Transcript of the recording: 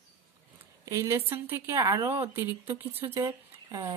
এই লেসন থেকে আরও অতিরিক্ত কিছু যে